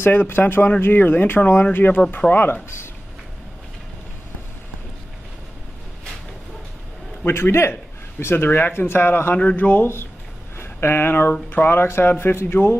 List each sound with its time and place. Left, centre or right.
0.0 s speech: left
2.2 s speech: centre
7.2 s a man's voice: left
8.2 s speech: left
9.3 s speech: left
9.6 s speech: left
10.6 s speech: left